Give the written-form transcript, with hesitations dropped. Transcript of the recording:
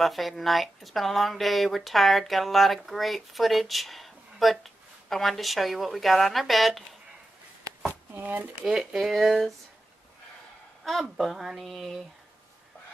Buffet tonight. It's been a long day. We're tired. Got a lot of great footage, but I wanted to show you what we got on our bed. And it is a bunny.